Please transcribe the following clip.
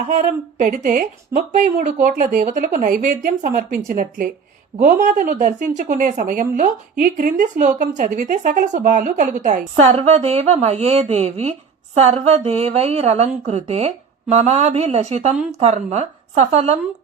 ఆహారం పెడితే 33 కోట్ల దేవతలకు నైవేద్యం సమర్పించినట్లే. గోమాతను దర్శించుకునే సమయంలో ఈ క్రింది శ్లోకం చదివితే సకల శుభాలు కలుగుతాయి. సర్వదేవ మయే దేవి సర్వదేవైరలంకృతే మమాభిలషితం కర్మ సఫలం.